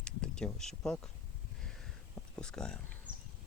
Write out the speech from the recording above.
Такий ось щупак. Отпускаємо.